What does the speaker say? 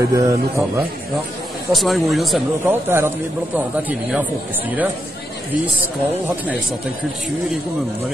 Det lokale. Ja. Hva som er en god grunn å stemme lokalt, det er at vi bl.a. er tilhengere av folkestyre. Vi skal ha knesatt en kultur i kommunene.